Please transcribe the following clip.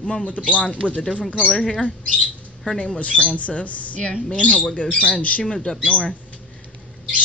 One with the blonde, with the different color hair. Her name was Frances. Yeah. Me and her were good friends. She moved up north.